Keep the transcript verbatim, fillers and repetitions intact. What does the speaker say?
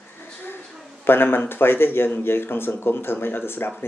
ប៉ុន្តែមិនថ្មីទេយើងនិយាយក្នុងសង្គមធ្វើម៉េចឲ្យទៅស្ដាប់គ្នា។